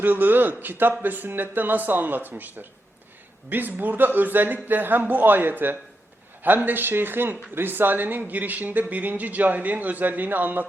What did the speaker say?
Ayrılığı kitap ve sünnette nasıl anlatmıştır? Biz burada özellikle hem bu ayete hem de şeyhin Risale'nin girişinde birinci cahiliyenin özelliğini anlat.